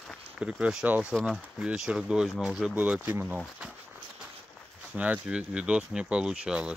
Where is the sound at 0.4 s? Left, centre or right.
Centre.